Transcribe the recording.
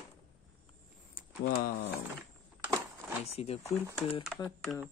Wow, I see the burger, hot dog.